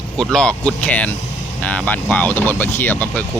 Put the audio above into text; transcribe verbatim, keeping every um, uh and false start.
ขุดลอกกุดแคนนะบ้านขวาวตำบลปะเคียบอำเภอคู